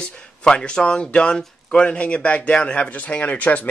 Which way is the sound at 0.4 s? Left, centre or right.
Centre.